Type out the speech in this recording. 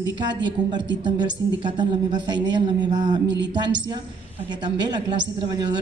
Sindicat i he convertit també el sindicat en la meva feina i en la meva militància, perquè també la classe treballadora.